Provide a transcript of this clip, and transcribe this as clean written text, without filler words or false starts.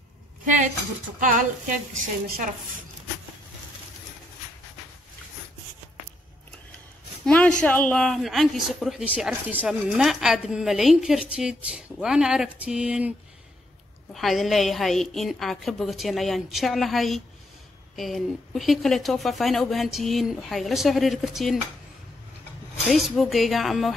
Keeg burtuqaal, keeg gashayna sharaf. Maasha Allah, macaankiisa, quruxdiisa, caraftiisa ma aad malayn kartid, waana aragtiin. Waxaan idin leeyahay in aad ka bogateen ayaan jeclahay. Wixii kaleeto oo faahfaahin u baahan tihiin waxaa igala soo xiriiri kartiin Facebookgayga ama.